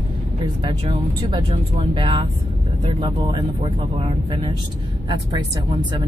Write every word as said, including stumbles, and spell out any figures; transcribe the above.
Here's a bedroom, two bedrooms, one bath. The third level and the fourth level are unfinished. That's priced at one seventy.